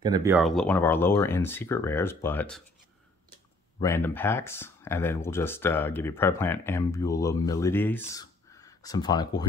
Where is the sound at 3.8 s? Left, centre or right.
Centre.